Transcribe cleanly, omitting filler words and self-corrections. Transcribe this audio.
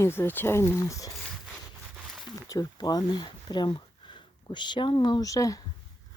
І, звичайно, ось тюльпани прям кущами вже.